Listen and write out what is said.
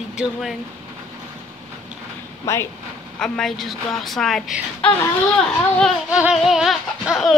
Doing. I might just go outside.